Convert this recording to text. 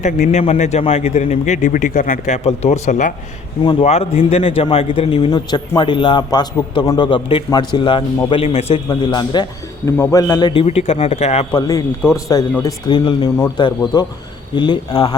ನಿನ್ನೆ ಮೊನ್ನೆ ಜಮಾ ಆಗಿದ್ದರೆ ನಿಮಗೆ DBT Karnataka ಆ್ಯಪಲ್ಲಿ ತೋರಿಸಲ್ಲ. ನಿಮಗೊಂದು ವಾರದ ಹಿಂದೆನೇ ಜಮಾ ಆಗಿದ್ದರೆ, ನೀವು ಇನ್ನೂ ಚೆಕ್ ಮಾಡಿಲ್ಲ, ಪಾಸ್ಬುಕ್ ತೊಗೊಂಡೋಗಿ ಅಪ್ಡೇಟ್ ಮಾಡಿಸಿಲ್ಲ, ನಿಮ್ಮ ಮೊಬೈಲಿಗೆ ಮೆಸೇಜ್ ಬಂದಿಲ್ಲ ಅಂದರೆ, ನಿಮ್ಮ ಮೊಬೈಲ್ನಲ್ಲೇ DBT Karnataka ಆ್ಯಪಲ್ಲಿ ಇಲ್ಲಿ ತೋರಿಸ್ತಾ ಇದೆ ನೋಡಿ. ಸ್ಕ್ರೀನಲ್ಲಿ ನೀವು ನೋಡ್ತಾ ಇರ್ಬೋದು. ಇಲ್ಲಿ.